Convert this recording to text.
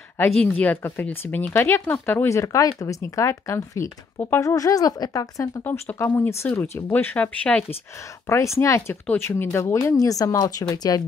Один делает как-то ведет себя некорректно, второй зеркалит, и возникает конфликт. По пажу жезлов это акцент на том, что коммуницируйте, больше общайтесь, проясняйте, кто чем недоволен, не замалчивайте.